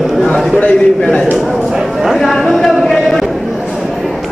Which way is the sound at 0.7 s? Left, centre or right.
Centre.